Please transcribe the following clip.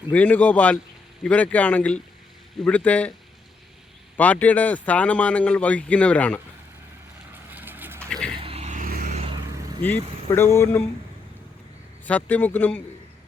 വേണുഗോപാൽ ഇവരൊക്കെ ആണെങ്കിൽ ഇവിടുത്തെ പാർട്ടിയുടെ സ്ഥാനമാനങ്ങൾ വഹിക്കുന്നവരാണ്. ഈ പിടവൂരിനും സത്യമുക്കിനും.